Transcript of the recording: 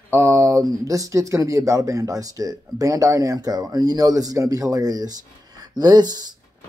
This skit's going to be about a Bandai skit. Bandai Namco. And you know this is going to be hilarious. This.